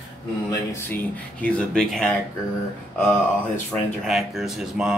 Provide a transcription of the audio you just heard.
Let me see. He's a big hacker. All his friends are hackers. His mom.